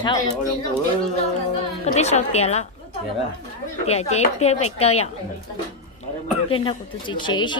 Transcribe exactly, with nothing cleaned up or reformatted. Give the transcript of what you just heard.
Có tí sau tiền lắm. Tiền chế phía về cơ vậy. Bên đâu của tôi chỉ chế.